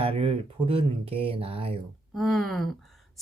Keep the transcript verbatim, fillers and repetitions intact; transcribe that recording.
부르는 게 나아요. 음.